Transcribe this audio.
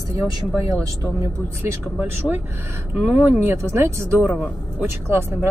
Я очень боялась, что он мне будет слишком большой, но нет, вы знаете, здорово. Очень классный.